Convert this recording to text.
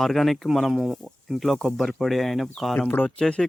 Organic మనము ఇంట్లో కొబ్బరి పొడి అయినా కారం. ఇప్పుడు వచ్చేసి.